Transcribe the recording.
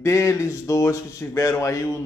Deles dois que tiveram aí o